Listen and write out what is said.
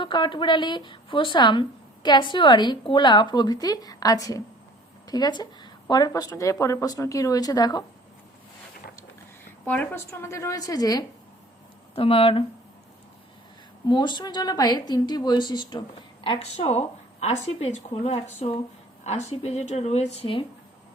কাঠবিড়ালি, ফোসাম, ক্যাসিওয়ারি, কোলা প্রভৃতি আছে। ঠিক আছে, পরের প্রশ্ন যাই। পরের প্রশ্ন কি রয়েছে দেখো। পরের প্রশ্ন আমাদের রয়েছে যে তোমার মৌসুমী জলবায়ুর তিনটি বৈশিষ্ট্য। 180 পেজ খোলো, 180 পেজেটা রয়েছে।